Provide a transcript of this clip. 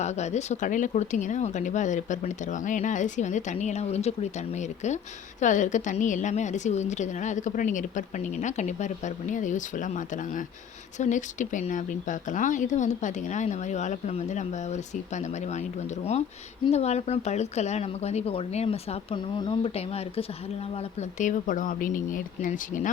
ஆகாது. ஸோ கடையில் கொடுத்தீங்கன்னா அவங்க கண்டிப்பாக அதை ரிப்பேர் பண்ணி தருவாங்க. ஏன்னா அரிசி வந்து தண்ணியெல்லாம் உறிஞ்சக்கூடிய தன்மை இருக்குது. ஸோ அதில் இருக்க தண்ணி எல்லாமே அரிசி உறிஞ்சிட்டதுனால அதுக்கப்புறம் நீங்கள் ரிப்பேர் பண்ணிங்கன்னா கண்டிப்பாக ரிப்பேர் பண்ணி அதை யூஸ்ஃபுல்லாக மாற்றலாங்க. So next tip என்ன அப்படின்னு பார்க்கலாம். இது வந்து பார்த்திங்கன்னா இந்த மாதிரி வாழைப்பழம் வந்து நம்ம ஒரு சீப்பு அந்த மாதிரி வாங்கிட்டு வந்துடுவோம். இந்த வாழைப்பழம் பழுக்கலை, நமக்கு வந்து இப்போ உடனே நம்ம சாப்பிட்ணும், நோன்பு டைமாக இருக்குது, சஹர்லாம் வாழைப்பழம் தேவைப்படும் அப்படின்னு நீங்கள் எடுத்து நினச்சிங்கன்னா.